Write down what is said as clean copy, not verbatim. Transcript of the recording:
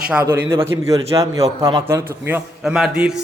Aşağı doğru indi bakayım bir göreceğim. Yok, parmaklarını tutmuyor. Ömer değil.